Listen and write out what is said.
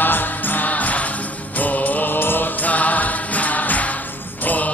Hosanna.